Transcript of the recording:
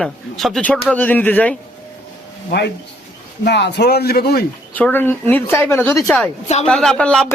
না। সবচেয়ে ছোটটা যদি নিতে চাই? ভাই না, ছোট নিবে কই? ছোটটা নিতে চাইবে না, যদি চাই তাহলে আপনার লাভ।